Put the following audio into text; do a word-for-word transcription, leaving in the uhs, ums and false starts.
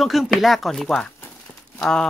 ช่วงครึ่งปีแรกก่อนดีกว่า